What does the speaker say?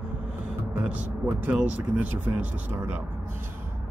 That's what tells the condenser fans to start up.